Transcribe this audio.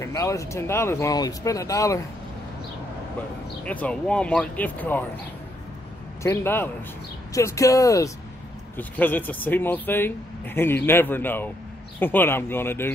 $10 is $10 when I only spent $1. But it's a Walmart gift card. $10. Just cause. Just cause it's a Ceemo thing, and you never know what I'm gonna do.